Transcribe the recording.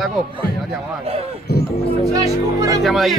La coppa, gliela diamo anche. Partiamo dagli